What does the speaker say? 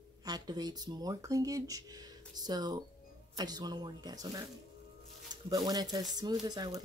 activates more clingage. So I just want to warn you guys on that. But when it's as smooth as I would